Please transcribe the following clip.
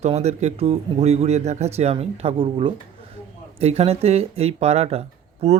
তোমাদেরকে একটু ঘুরিয়ে ঘুরিয়ে দেখাচ্ছি আমি ঠাকুরগুলো। এইখানেতে এই পাড়াটা পুরো।